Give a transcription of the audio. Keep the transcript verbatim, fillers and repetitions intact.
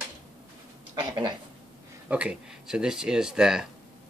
I have a knife. Okay, so this is the